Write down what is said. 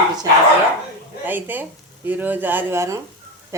Channel. అయితే ఈరోజు ఆదివారం.